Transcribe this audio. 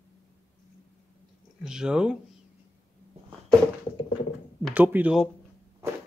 Zo. Dopje erop.